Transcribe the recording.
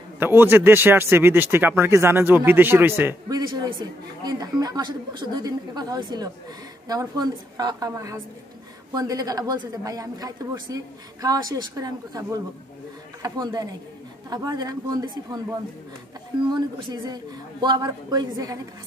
তা ও যে দেশে আসছে বিদেশ থেকে, আপনারা কি জানেন যে ও বিদেশি রয়েছে? বিদেশে রয়েছে, কিন্তু আমি আমার সাথে পরশু 2 দিন আগে কথা হয়েছিল, আমার ফোন দিয়েছে আমার হাজবেন্ড, ফোন দিলে গেলা বলছে যে ভাই আমি খাইতে বসছি, খাওয়া শেষ করে আমি কথা বলবো, আর ফোন দেয় নাই। তারপর দিন আমি ফোন দিছি, ফোন বন্ধ। তাহলে আমি মনে করছি যে ও আবার ওই যেখানে কাজ